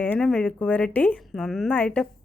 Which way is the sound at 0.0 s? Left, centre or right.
Centre.